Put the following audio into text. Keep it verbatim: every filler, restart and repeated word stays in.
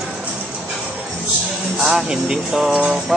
Ah, hindi to.